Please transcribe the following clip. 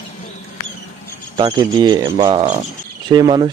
তাকে দিয়ে বা সেই মানুষ।